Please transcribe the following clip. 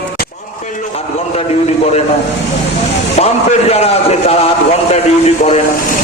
পাম্পের লোক 8 ঘন্টা ডিউটি করে না, পাম্পের যারা আছে তারা 8 ঘন্টা ডিউটি করে না।